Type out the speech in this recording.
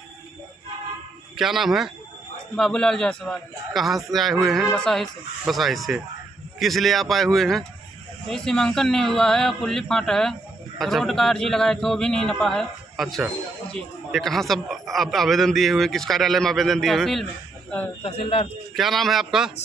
क्या नाम है? बाबूलाल जायसवाल। कहाँ से आए हुए हैं? बसाही से। बसाही से। किस लिए आप आए हुए हैं? यही सीमांकन नहीं हुआ है, पुल्ली फाट है। अच्छा। रोड का अर्जी लगाए थे वो भी नहीं नपा है। अच्छा जी। ये कहाँ सब आप आवेदन दिए हुए हैं, किस कार्यालय में आवेदन दिए हुए हैं? तहसील में, तहसीलदार। क्या नाम है आपका?